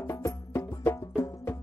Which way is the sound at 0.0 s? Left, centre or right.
Left.